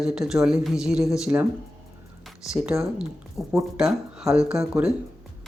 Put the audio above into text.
যেটা জলে ভিজিয়ে রেখেছিলাম সেটা উপরটা হালকা করে।